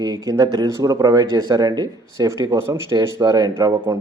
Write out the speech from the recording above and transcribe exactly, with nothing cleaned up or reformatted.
ఈ కింద గ్రిల్స్ కూడా ప్రొవైడ్ చేశారండి సేఫ్టీ కోసం, స్టేర్స్ ద్వారా ఎంటర్ అవ్వకుండా.